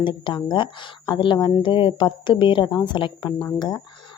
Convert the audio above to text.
கலந்துக்கிட்டாங்க. அதில் வந்து 10 பேரை தான் செலக்ட் பண்ணாங்க.